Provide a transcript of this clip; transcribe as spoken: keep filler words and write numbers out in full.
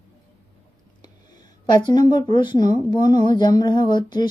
পাঁচ নম্বর প্রশ্ন, বনু জামরাহ গোত্রের।